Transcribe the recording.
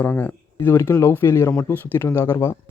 வராங்க. இது வரைக்கும் லவ் ஃபெயிலியரை மட்டும் சுற்றிட்டு இருந்த அகர்வா.